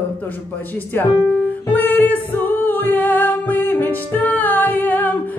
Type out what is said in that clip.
Тоже по частям. Мы рисуем, мы мечтаем.